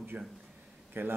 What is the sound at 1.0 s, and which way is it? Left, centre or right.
Speech, right.